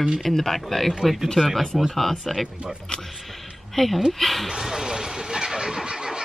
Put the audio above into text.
In the back though, with the two of us in the car, so hey ho.